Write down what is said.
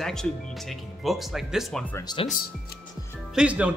Actually be taking books like this one, for instance. Please don't.